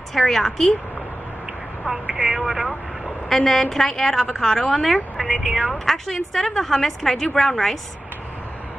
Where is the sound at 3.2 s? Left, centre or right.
Centre.